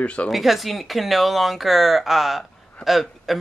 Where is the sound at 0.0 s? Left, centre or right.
Left.